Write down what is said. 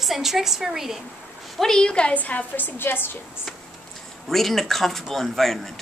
Tips and tricks for reading. What do you guys have for suggestions? Read in a comfortable environment.